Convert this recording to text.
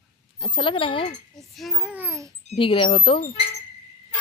अच्छा लग रहा है? अच्छा लग रहा है। भीग रहे हो तो?